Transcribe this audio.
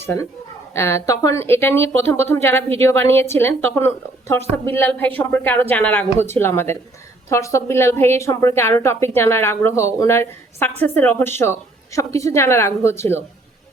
তখন এটা নিয়ে প্রথম প্রথম যারা ভিডিও বানিয়েছিলেন তখন থটস অফ বিল্লাল ভাই সম্পর্কে আরো জানার আগ্রহ ছিল আমাদের। থটস অফ বিল্লাল ভাই সম্পর্কে আরো টপিক জানার আগ্রহ, ওনার সাকসেসের রহস্য সবকিছু জানার আগ্রহ ছিল।